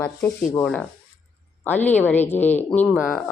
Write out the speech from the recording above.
ಮತ್ತೆ ಸಿಗೋಣ. ಅಲ್ಲಿಯವರೆಗೆ ನಿಮ್ಮ.